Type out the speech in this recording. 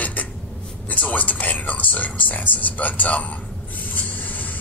It's always dependent on the circumstances, but.